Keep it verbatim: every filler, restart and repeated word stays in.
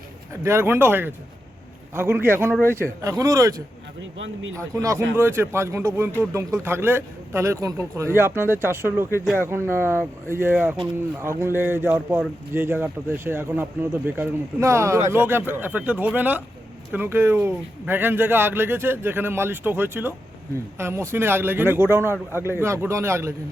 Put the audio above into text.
দেড় ঘন্টা হয়ে গেছে। আগুন কি এখনো রয়েছে? এখনও রয়েছে, এখন এখন রয়েছে। পাঁচ ঘন্টা পর্যন্ত দমকল থাকলে তাহলে কন্ট্রোল করা যাবে। এই যে আপনাদের চারশো লোকের যে এখন আহ, এই যে এখন আগুন লেগে যাওয়ার পর যে জায়গাটাতে এসে এখন আপনারা তো বেকারের মতো। না, লোক এফেক্টেড হবে না, কেন কি ও ভ্যাকেন্ট জায়গায় আগ লেগেছে, যেখানে মাল স্টক হয়েছিল। হুম। হ্যাঁ, মেশিনে আগ লেগেনি। মানে গোডাউন আগ লেগেছে? না, গোডাউনে আগ লেগেনি।